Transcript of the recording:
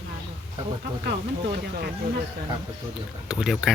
ครับ 6 กับ 9 มันตัวเดียวกันเนาะ ครับ ก็ตัวเดียวกัน ตัวเดียวกัน